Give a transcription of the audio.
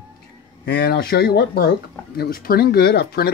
And I'll show you what broke. It was printing good. I've printed